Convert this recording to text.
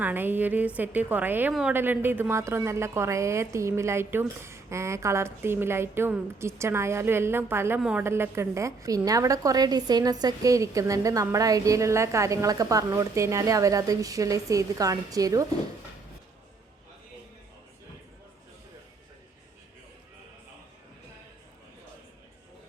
ആണ് ഈ ഒരു സെറ്റ്. കുറേ മോഡലുണ്ട്. ഇത് മാത്രമൊന്നല്ല, കുറേ തീമിലായിട്ടും കളർ തീമിലായിട്ടും കിച്ചൺ ആയാലും എല്ലാം പല മോഡലിലൊക്കെ ഉണ്ട്. പിന്നെ അവിടെ കുറേ ഡിസൈനേഴ്സൊക്കെ ഇരിക്കുന്നുണ്ട്. നമ്മുടെ ഐഡിയയിലുള്ള കാര്യങ്ങളൊക്കെ പറഞ്ഞു കൊടുത്തു കഴിഞ്ഞാൽ അവരത് വിഷ്വലൈസ് ചെയ്ത് കാണിച്ചു തരും.